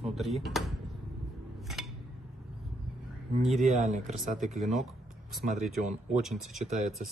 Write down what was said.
Внутри нереальной красоты клинок. Посмотрите, он очень сочетается.